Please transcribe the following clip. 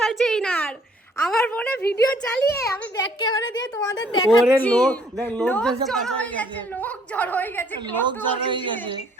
চলছে ইনার। আমার ফোনে ভিডিও চালিয়ে আমি ব্যাক ক্যামেরা দিয়ে তোমাদের দেখাচ্ছি। ওরে লোক, দেখ, লোক জড়ো হয়ে গেছে, লোক জড়ো হয়ে গেছে, লোক জড়ো হয়ে গেছে।